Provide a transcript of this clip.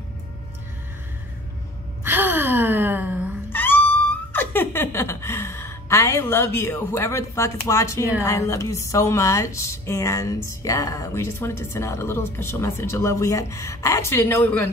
I love you. Whoever the fuck is watching, I love you so much. And yeah, we just wanted to send out a little special message of love we had. I actually didn't know we were going to